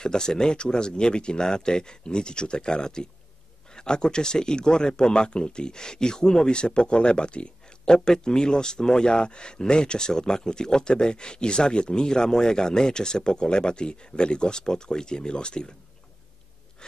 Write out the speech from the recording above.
Da se neću razgnjeviti na te, niti ću te karati. Ako će se i gore pomaknuti i humovi se pokolebati, opet milost moja neće se odmaknuti od tebe i zavjet mira mojega neće se pokolebati, veli Gospod koji ti je milostiv.